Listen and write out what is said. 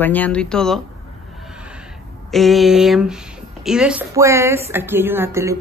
Bañando y todo. Y después aquí hay una tele.